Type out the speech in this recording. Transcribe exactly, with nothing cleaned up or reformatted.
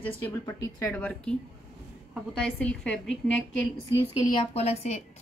Adjustable पट्टी thread work की, हबुताई silk fabric. नेक के स्लीव्स के लिए आपको अलग से।